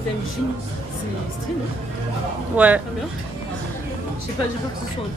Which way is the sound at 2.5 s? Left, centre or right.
Centre.